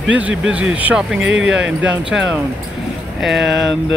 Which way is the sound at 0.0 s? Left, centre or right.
Centre.